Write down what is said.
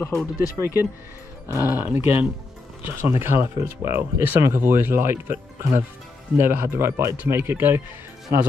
To hold the disc brake in, and again just on the caliper as well. It's something I've always liked but kind of never had the right bike to make it go, and as